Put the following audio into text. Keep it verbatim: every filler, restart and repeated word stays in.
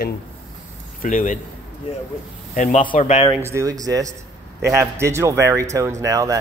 Fluid. Yeah. And muffler bearings do exist. They have digital varitones now that